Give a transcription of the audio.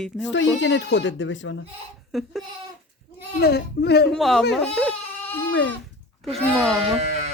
Стоїть і не відходить, дивись вона. Ме, ме, Мама. ме. То ж мама.